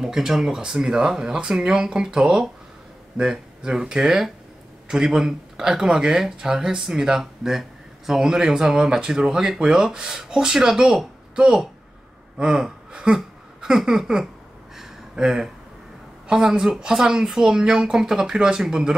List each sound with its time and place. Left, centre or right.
0.0 s speech: centre
12.4 s a sound: centre
16.3 s speech: centre